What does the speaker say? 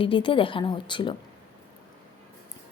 এলইডিতে দেখানো হচ্ছিল।